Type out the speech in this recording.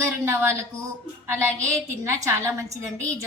ఉన్న వాళ్ళకు అలాగే తిన్నా చాలా మంచిదండి.